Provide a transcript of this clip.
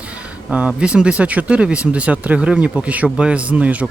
84-83 гривні поки що без знижок.